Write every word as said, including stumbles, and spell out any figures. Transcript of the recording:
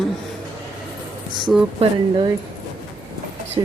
Super అండి.